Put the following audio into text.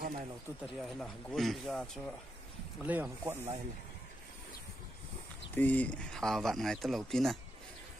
Nai lo tu taria hina go ja chu le ang kon lai ni. Tui ha vat ngai ta lo pi na.